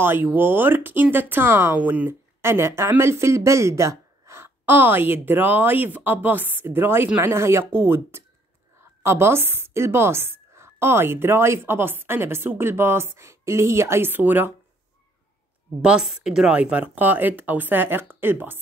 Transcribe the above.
I work in the town، أنا أعمل في البلدة. I drive a bus، drive معناها يقود، a bus الباص. I drive a bus، أنا بسوق الباص، اللي هي أي صورة؟ Bus driver، قائد أو سائق الباص.